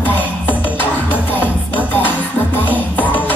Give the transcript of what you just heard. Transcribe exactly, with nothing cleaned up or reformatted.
Thanks, no thanks, no thanks, no thanks.